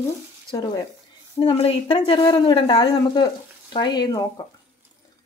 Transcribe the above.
ചെറുപയർ. ഇനി നമ്മൾ ഇത്രയും ചെറുപയറൊന്നും ഇടണ്ട, ആദ്യം നമുക്ക് ട്രൈ ചെയ്ത് നോക്കാം.